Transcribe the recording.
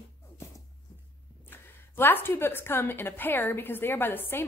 The last two books come in a pair because they are by the same